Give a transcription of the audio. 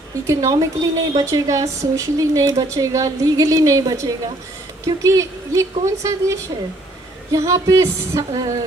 Economically नहीं बचेगा, socially नहीं बचेगा, लीगली नहीं बचेगा, क्योंकि ये कौन सा देश है? यहाँ पे।